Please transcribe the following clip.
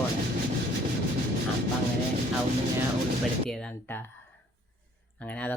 അപ്പം അങ്ങനെ അതൊന്നും ഞാൻ ഉൾപ്പെടുത്തിയതാണ് കേട്ടോ. അങ്ങനെ.